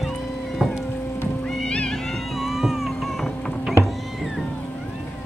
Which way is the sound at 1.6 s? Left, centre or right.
Centre.